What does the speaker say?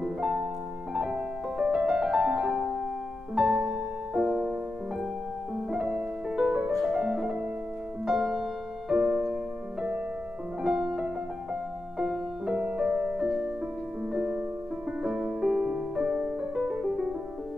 (no speech)